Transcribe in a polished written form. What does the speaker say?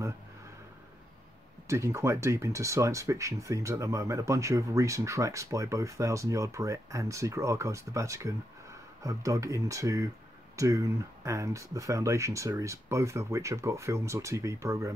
Digging quite deep into science fiction themes at the moment. A bunch of recent tracks by both Thousand Yard Prayer and Secret Archives of the Vatican have dug into Dune and the Foundation series, both of which have got films or TV programs.